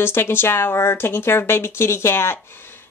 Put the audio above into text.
Taking shower, taking care of baby kitty cat.